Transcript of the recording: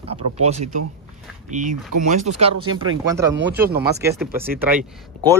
A propósito. Y como estos carros siempre encuentras muchos, nomás que este pues sí trae.